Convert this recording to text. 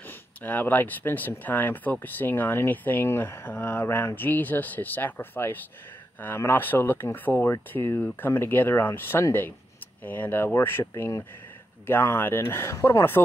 I would like to spend some time focusing on anything around Jesus, his sacrifice, and also looking forward to coming together on Sunday and worshiping God. And what I want to